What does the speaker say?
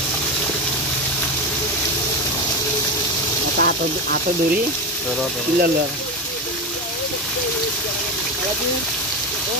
আতে ধরি। ধরো, ধরো।